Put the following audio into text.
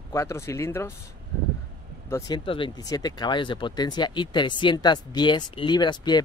4 cilindros, 227 caballos de potencia y 310 libras pie de